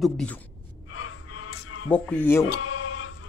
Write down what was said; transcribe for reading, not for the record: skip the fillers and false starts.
Jóg di jóg bokk yeewu.